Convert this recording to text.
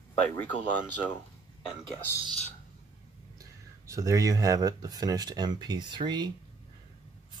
By Rico Lonzo and guests. So there you have it, the finished MP3.